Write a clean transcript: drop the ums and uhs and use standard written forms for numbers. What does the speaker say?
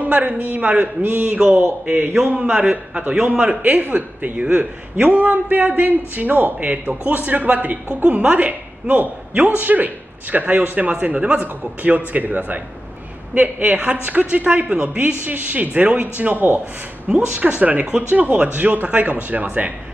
40、20、25、40、あと 40F っていう4アンペア電池の、高出力バッテリー、ここまでの4種類しか対応してませんので、まずここ気をつけてください。で、8口タイプの BCC01 の方、もしかしたらね、こっちの方が需要高いかもしれません。